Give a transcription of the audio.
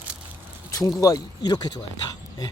중구가 이렇게 좋아요, 다. 예.